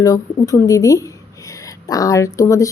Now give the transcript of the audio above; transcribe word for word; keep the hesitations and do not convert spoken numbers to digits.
উঠুন দিদি। আর তোমাদের।